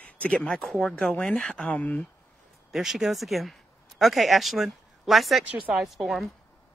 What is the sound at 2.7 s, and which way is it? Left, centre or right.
Speech, centre.